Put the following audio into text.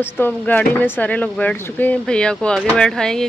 दोस्तों अब गाड़ी में सारे लोग बैठ चुके हैं, भैया को आगे बैठाएंगे।